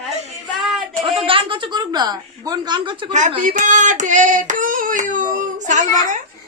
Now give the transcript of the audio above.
ও তো গান করছে, করুক না, বোন গান করছে, করুক না। Happy birthday to you. সালবারে।